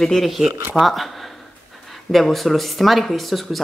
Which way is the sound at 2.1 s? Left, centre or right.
Centre.